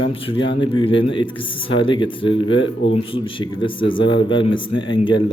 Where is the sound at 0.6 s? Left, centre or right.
Centre.